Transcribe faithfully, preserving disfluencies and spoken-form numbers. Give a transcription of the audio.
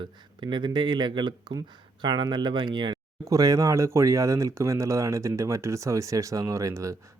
പിന്നെ ഇതിന്റെ ഇലകൾക്കും കാണാൻ നല്ല ഭംഗിയാണ്. കുറേ നാൾ കൊഴിയാതെ നിൽക്കുമെന്നുള്ളതാണ് ഇതിന്റെ മറ്റൊരു സവിശേഷത എന്ന് പറയുന്നത്.